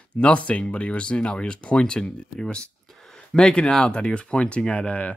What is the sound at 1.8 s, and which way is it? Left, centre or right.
Speech, centre.